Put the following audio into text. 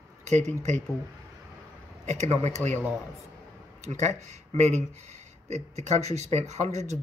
Keeping people economically alive. Okay? Meaning the country spent hundreds of